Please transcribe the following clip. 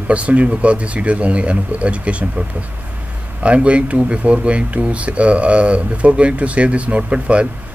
Personal use, because this video is only an education purpose. I'm going to before going to save this notepad file,